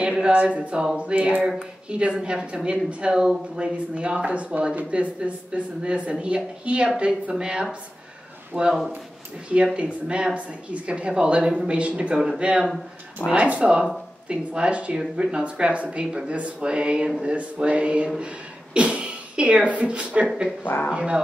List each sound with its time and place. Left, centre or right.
0.2 s speech: right
8.5 s speech: right
9.8 s a woman's voice: right
20.6 s speech: left
20.9 s speech: right